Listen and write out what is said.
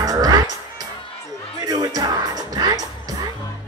Alright. We do it all night.